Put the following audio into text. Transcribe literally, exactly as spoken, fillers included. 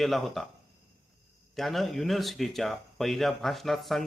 केला होता. त्यानं युनिव्हर्सिटीच्या पहिल्या भाषणात सांगितलं.